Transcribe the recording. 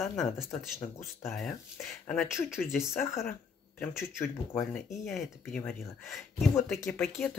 Она достаточно густая. Она чуть-чуть здесь сахара, прям чуть-чуть буквально. И я это переварила. И вот такие пакеты.